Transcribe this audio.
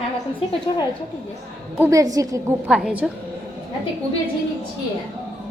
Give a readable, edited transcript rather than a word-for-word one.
આમાં તમે શીખો, ચોટા ચોટી જશે. કુબેરજી કી ગુફા હે જો. હા, તે કુબેરજીની જ છે.